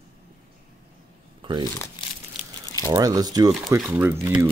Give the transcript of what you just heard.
Crazy. All right, let's do a quick review.